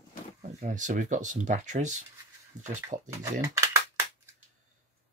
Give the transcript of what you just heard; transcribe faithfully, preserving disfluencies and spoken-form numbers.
Right guys, so we've got some batteries. Just pop these in.